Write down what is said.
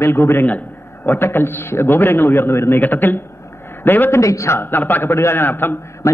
ഗോപുരങ്ങൾ, ഒറ്റക്കൽ ഗോപുരങ്ങൾ ഉയർന്നു വരുന്ന ഈ ഘട്ടത്തിൽ ദൈവത്തിന്റെ ഇച്ഛ നടപ്പാക്കപ്പെടുക എന്നർത്ഥം.